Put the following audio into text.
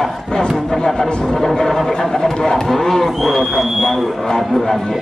Pressing ternyata di sisi dari bola diangkat dari bola pukul kembali lagi-lagi.